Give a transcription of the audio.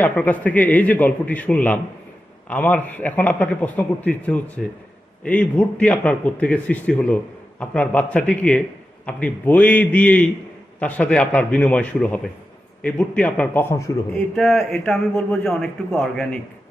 আপনার কাছ থেকে এই যে গল্পটি শুনলাম, আমার এখন আপনাকে প্রশ্ন করতে ইচ্ছে হচ্ছে, এই ভোটটি আপনার কোত্থেকে সৃষ্টি হলো? আপনার বাচ্চাটিকে আপনি বই দিয়েই তার সাথে আপনার বিনিময় শুরু হবে, এই বুটটি আপনার কখন শুরু হলো? এটা আমি বলবো যে অনেকটুকু অর্গানিক।